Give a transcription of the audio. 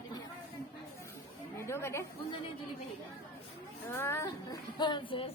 নিদো দে। কোনজনী জুলি পেহী?